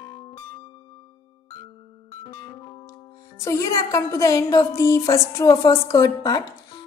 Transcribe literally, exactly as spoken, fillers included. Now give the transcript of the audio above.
So here I have come to the end of the first row of our skirt part.